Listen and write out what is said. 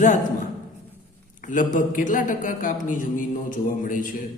ગુજરાતમાં લગભગ કેટલા ટકા કાપની જમીનો જોવા મળે છે?